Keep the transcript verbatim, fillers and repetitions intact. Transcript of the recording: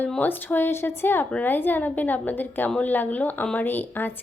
Almost হয়ে এসেছে। আপনারাই জানাবেন আপনাদের কেমন লাগলো আমার এই আজ।